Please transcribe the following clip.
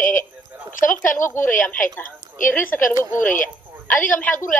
Sababtaan uga guuraya maxay tahay iyo reasonkaan uga guuraya? Adiga maxaa guriga?